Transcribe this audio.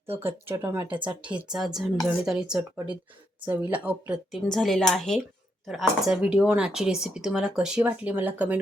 कच्च्या टोमॅटोचा ठेचा झणझणीत आणि चटपटीत, चवीला अप्रतिम झालेला आहे. तर आजचा व्हिडिओ आणि आजची रेसिपी तुम्हाला कशी वाटली मला कमेंट.